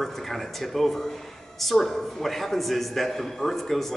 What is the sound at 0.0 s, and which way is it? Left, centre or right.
A man's voice, centre.